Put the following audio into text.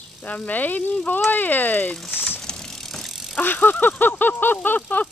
The maiden voyage.